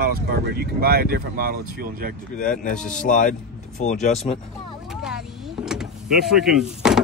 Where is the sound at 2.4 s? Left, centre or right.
Left.